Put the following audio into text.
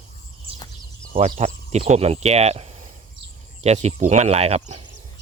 เพราะว่าทิดโคมนั่นแกสิปลูกมันหลายครับ